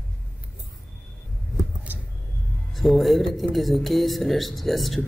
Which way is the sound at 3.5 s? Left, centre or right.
Centre.